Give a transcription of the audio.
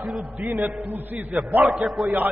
नासिरुद्दीन तुसी से बढ़ के कोई।